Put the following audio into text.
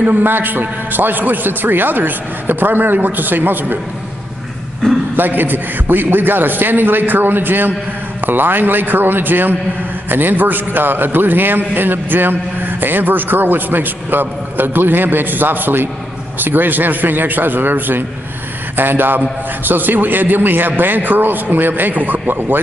Them maximally. So I switched to three others that primarily work the same muscle group. Like if we've got a standing leg curl in the gym, a lying leg curl in the gym, an inverse a glute ham in the gym, an inverse curl, which makes a glute ham bench is obsolete. It's the greatest hamstring exercise I've ever seen. And so see, and then we have band curls and we have ankle curls.